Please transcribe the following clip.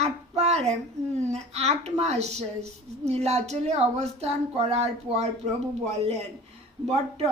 8 মাস নীলাচলে অবস্থান করার পর প্রভু বললেন, ভট্ট,